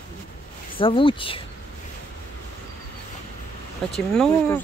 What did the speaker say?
Зовуть. Потемно.